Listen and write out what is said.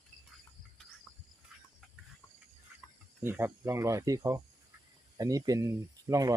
นี่ครับร่องรอยที่เขา อันนี้เป็นร่องรอย